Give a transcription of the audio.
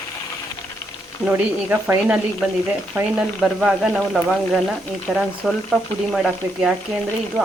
ನೋಡಿ, ಈಗ ಫೈನಲಿಗೆ ಬಂದಿದೆ. ಫೈನಲ್ ಬರುವಾಗ ನಾವು ಲವಂಗನ ಈ ಥರ ಸ್ವಲ್ಪ ಪುಡಿ ಮಾಡಾಕಬೇಕು. ಯಾಕೆ ಅಂದರೆ ಇದು.